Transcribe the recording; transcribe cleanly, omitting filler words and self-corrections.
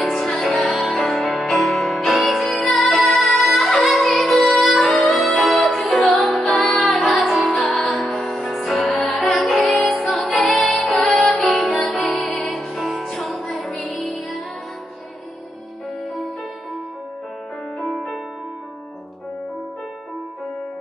괜찮아. 잊으라 하지마. 그런 말 하지마. 사랑해서 내가 미안해. 정말 미안해.